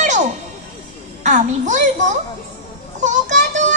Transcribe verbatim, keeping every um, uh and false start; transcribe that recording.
বড়? আমি বলবো, খোকা তো।